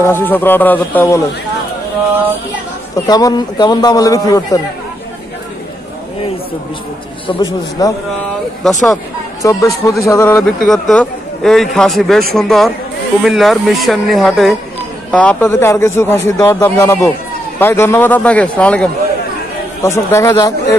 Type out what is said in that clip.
খাসি 17-18 হাজার টাকা বলে। তো কেমন কেমন দাম হলে বিক্রি করতেন? 24-25। 24-25 না? দর্শক 24-25 হাজার হলে বিক্রি করতো এই খাসি, বেশ সুন্দর, কুমিল্লার মিশান্নি হাটে। আপনাদেরকে আর কিছু খাসি দর দাম জানাবো। ভাই ধন্যবাদ আপনাকে, আসসালামু আলাইকুম। দর্শক দেখা যাক।